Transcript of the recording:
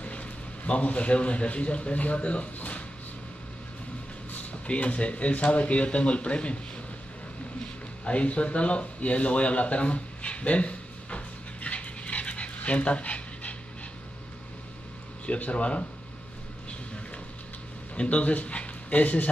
Vamos a hacer un ejercicio, ven, llévatelo. Fíjense, él sabe que yo tengo el premio. Ahí suéltalo y ahí lo voy a hablar, espérame. ¿Ven? Sienta. ¿Sí observaron? Entonces, ese es.